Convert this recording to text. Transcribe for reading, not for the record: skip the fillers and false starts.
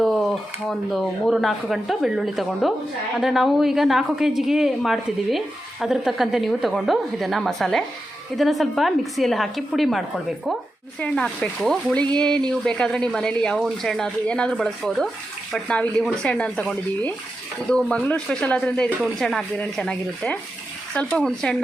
ಒಂದು 3-4 ಗಂಟು ಬೆಳ್ಳುಳ್ಳಿ ತೊಗೊಂಡು, ಅಂದರೆ ನಾವು ಈಗ 4 ಕೆಜಿಗೆ ಮಾಡ್ತಿದ್ದೀವಿ, ಅದ್ರ ತಕ್ಕಂತೆ ನೀವು ತೊಗೊಂಡು ಇದನ್ನು ಮಸಾಲೆ ಇದನ್ನು ಸ್ವಲ್ಪ ಮಿಕ್ಸಿಯಲ್ಲಿ ಹಾಕಿ ಪುಡಿ ಮಾಡ್ಕೊಳ್ಬೇಕು. ಹುಣಸೆಹಣ್ಣು ಹಾಕಬೇಕು. ಹುಳಿಗೆ ನೀವು ಬೇಕಾದರೆ ನಿಮ್ಮ ಮನೇಲಿ ಯಾವ ಹುಣಸೆಹಣ್ಣಾದರೂ ಏನಾದರೂ ಬಳಸ್ಬೋದು. ಬಟ್ ನಾವಿಲ್ಲಿ ಹುಣಸೆಹಣ್ಣನ್ನು ತೊಗೊಂಡಿದ್ದೀವಿ. ಇದು ಮಂಗಳೂರು ಸ್ಪೆಷಲ್ ಆದ್ದರಿಂದ ಇದಕ್ಕೆ ಹುಣಸೆಹಣ್ಣು ಹಾಕಿದ್ರೆ ಚೆನ್ನಾಗಿರುತ್ತೆ. ಸ್ವಲ್ಪ ಹುಣಸೆಹಣ್ಣು.